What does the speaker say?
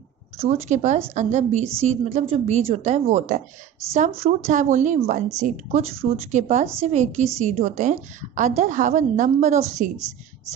Fruits के पास अंदर बीज, सीड मतलब जो बीज होता है वो होता है। Some fruits have only one seed. कुछ फ्रूट्स के पास सिर्फ एक ही सीड होते हैं। Other have a number of seeds.